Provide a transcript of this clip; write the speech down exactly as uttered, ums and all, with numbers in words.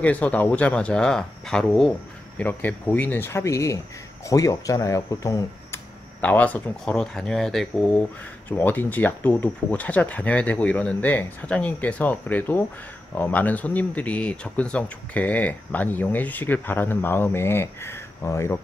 에서 나오자마자 바로 이렇게 보이는 샵이 거의 없잖아요. 보통 나와서 좀 걸어 다녀야 되고 좀 어딘지 약도도 보고 찾아다녀야 되고 이러는데, 사장님께서 그래도 어, 많은 손님들이 접근성 좋게 많이 이용해 주시길 바라는 마음에 어, 이렇게.